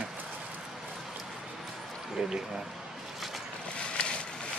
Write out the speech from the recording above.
Ready.